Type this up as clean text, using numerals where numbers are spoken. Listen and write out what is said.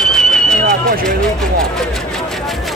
Allora, qua ci vedo tutto quanto.